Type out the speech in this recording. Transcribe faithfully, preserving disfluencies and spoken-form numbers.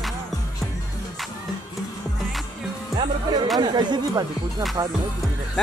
Ma'am रुको, ma'am कैसी थी पार्टी? पूछना बाद में।